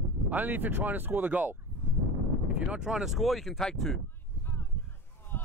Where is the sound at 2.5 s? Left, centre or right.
Right.